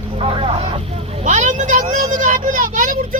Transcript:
വലൊന്നും ഞങ്ങളൊന്നും കാട്ടൂല. വല കുടിച്ചോ.